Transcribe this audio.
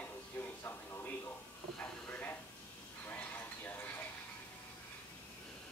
Was doing something illegal. After Burnett, Grant went the other way.